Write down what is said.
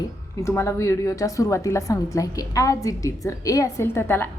मी तुम्हाला व्हिडिओच्या सुरुवातीला सांगितलं आहे की as it is जर ए असेल तर त्याला.